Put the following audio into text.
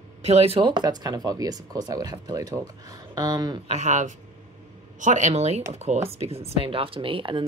Pillow Talk, that's kind of obvious. Of course I would have Pillow Talk. I have Hot Emily, of course, because it's named after me. And then